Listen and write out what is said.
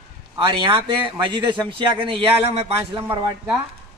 और यहाँ पे मस्जिद शमशिया के ये आलम है 5 नंबर वार्ड का।